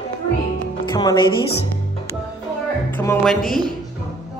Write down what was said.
3. Come on, ladies. 4. Come on, Wendy.